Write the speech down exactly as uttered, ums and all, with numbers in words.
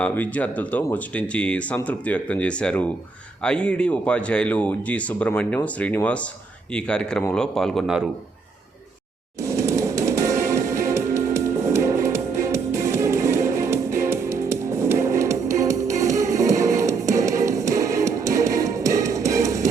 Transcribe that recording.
విద్యార్థులతో ముచ్చటించి సంతృప్తి వ్యక్తం చేశారు. ఐఈడి ఉపాధ్యాయులు జి సుబ్రహ్మణ్యం, శ్రీనివాస్ ఈ కార్యక్రమంలో పాల్గొన్నారు.